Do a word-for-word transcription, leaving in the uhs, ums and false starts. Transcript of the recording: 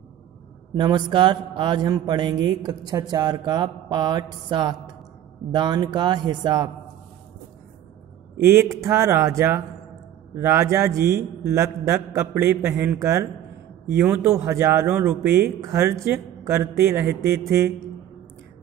नमस्कार, आज हम पढ़ेंगे कक्षा चार का पाठ सात, दान का हिसाब। एक था राजा। राजा जी लकदक कपड़े पहनकर यूं तो हजारों रुपए खर्च करते रहते थे।